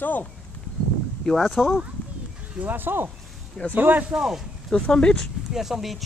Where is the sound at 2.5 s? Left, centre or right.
Right.